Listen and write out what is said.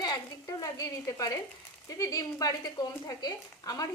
একদিকটাও লাগিয়ে নিতে পারেন যদি ডিম বাড়িতে কম থাকে। আমার।